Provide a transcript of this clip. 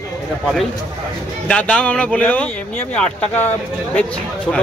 এটা পাবেই। যার দাম আমরা বলে দেবো। এমনি আমি 8 টাকা বেচছি ছোট।